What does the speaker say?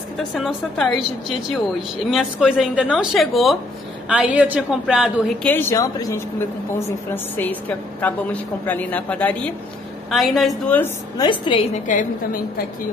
Que tá sendo nossa tarde, o dia de hoje. Minhas coisas ainda não chegou. Aí eu tinha comprado requeijão pra gente comer com pãozinho francês, que acabamos de comprar ali na padaria. Aí nós duas, nós três, né? Kevin também tá aqui.